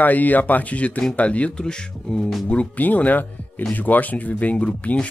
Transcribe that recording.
Aí a partir de 30 litros, um grupinho, né? Eles gostam de viver em grupinhos.